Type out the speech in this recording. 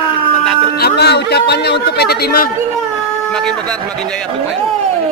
Apa ucapannya untuk PT Timah? Semakin besar semakin jaya, sukses.